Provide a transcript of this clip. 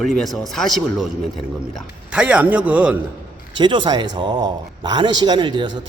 조립해서 40을 넣어주면 되는 겁니다. 타이어 압력은 제조사에서 많은 시간을 들여서.